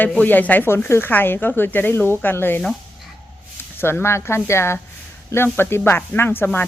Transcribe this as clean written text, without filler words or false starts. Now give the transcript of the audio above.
ปู่ใหญ่สายฝนคือใครก็คือจะได้รู้กันเลยเนาะ ส่วนมากท่านจะ เรื่องปฏิบัตินั่งสมา